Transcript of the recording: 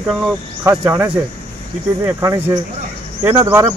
ખાસ જાણે છે, દીપેશભાઈ અખાણી છે, એના દ્વારા.